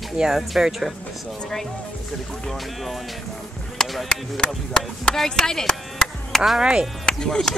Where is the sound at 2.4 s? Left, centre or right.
Centre.